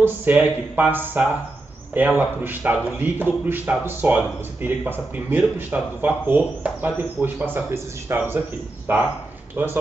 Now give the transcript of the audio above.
Consegue passar ela para o estado líquido ou para o estado sólido. Você teria que passar primeiro para o estado do vapor, para depois passar para esses estados aqui, tá? Então é só.